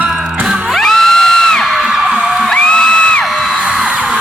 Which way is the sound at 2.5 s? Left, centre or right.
Centre.